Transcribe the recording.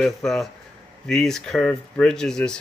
With these curved bridges is